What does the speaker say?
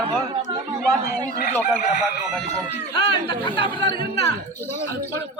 நீ வாட்டு வீட்டுல உட்காந்து நான் பாத்துருவோம் கண்டிப்பா. இந்த கண்டா அப்படிதான் இருக்குன்னா. அது.